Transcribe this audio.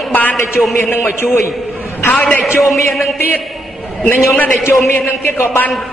បានតេជោមាសនឹងមកជួយ ហើយតេជោមាសនឹងទៀតណាញោមណា តេជោមាសនឹងទៀតក៏បាន។